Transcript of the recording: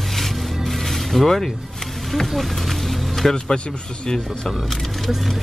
Говори. Скажи спасибо, что съездил со мной. Спасибо.